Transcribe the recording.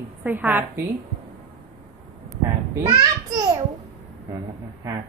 Say happy. Happy. Matthew. Happy.